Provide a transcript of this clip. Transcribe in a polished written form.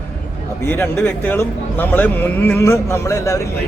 അപ്പോൾ ഈ രണ്ട് വ്യക്തികളും നമ്മളെ മുൻനിന്ന് നമ്മളെല്ലാവരും.